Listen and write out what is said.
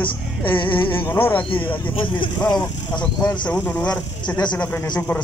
En honor a que pues, mi estimado, has ocupado el segundo lugar, se te hace la premiación correspondiente.